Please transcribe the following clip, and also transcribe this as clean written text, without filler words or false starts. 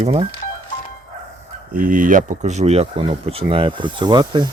І я покажу, як воно починає працювати.